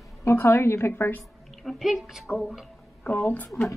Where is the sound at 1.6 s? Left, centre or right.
Centre.